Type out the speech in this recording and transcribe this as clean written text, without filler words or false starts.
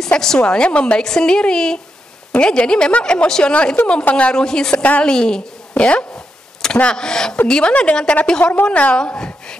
Seksualnya membaik sendiri. Ya, jadi memang emosional itu mempengaruhi sekali, ya. Nah, bagaimana dengan terapi hormonal?